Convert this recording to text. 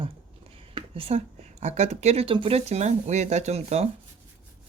그래서 아까도 깨를 좀 뿌렸지만 위에다 좀 더.